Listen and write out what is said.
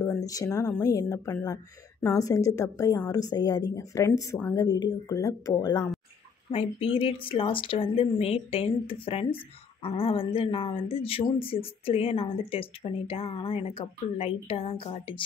வந்துச்சுன்னா நம்ம என்ன பண்ணலாம்? நான் செஞ்ச தப்பை யாரும் செய்யாதீங்க ஃப்ரெண்ட்ஸ். வாங்க வீடியோக்குள்ளே போகலாம். My periods last வந்து May 10th friends. ஆனால் வந்து நான் வந்து ஜூன் 6th நான் வந்து டெஸ்ட் பண்ணிட்டேன். ஆனால் எனக்கு அப்போ லைட்டாக தான் காட்டுச்சு.